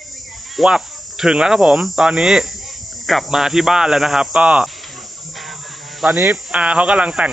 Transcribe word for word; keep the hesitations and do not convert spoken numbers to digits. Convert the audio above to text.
วับถึงแล้วครับผม ตอนนี้ กลับมาที่บ้านแล้วนะครับ ก็ ตอนนี้อาเขากำลังแต่ง